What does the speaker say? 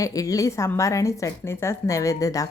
इडली, सांबार आणि चटणीचाच नैवेद्य.